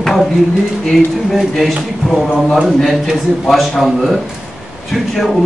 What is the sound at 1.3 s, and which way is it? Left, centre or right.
A man's voice, centre.